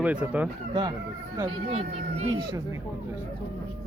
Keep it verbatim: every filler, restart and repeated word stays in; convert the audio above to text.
Лиця, так? Так, так, ну, більше з них.